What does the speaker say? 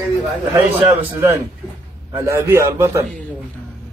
تحية الشعب السوداني الأبي البطل.